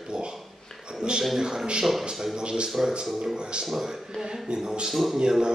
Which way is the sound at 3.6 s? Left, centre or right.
Centre.